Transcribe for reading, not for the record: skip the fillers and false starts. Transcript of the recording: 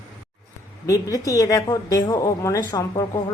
বিবৃতি এ দেখো, দেহ ও মনের সম্পর্ক হলো।